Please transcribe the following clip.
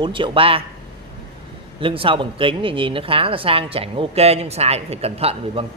4,3 triệu. Lưng sau bằng kính thì nhìn nó khá là sang chảnh, ok, nhưng xài cũng phải cẩn thận vì bằng.